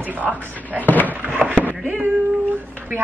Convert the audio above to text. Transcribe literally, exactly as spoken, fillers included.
Box, okay. We